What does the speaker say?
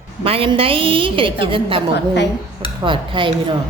มายามใดก็ได้กินแต่ตำบักหุ่งทอดไข่พี่น้อง